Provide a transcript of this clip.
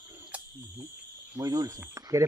Muy dulce. ¿Quiere?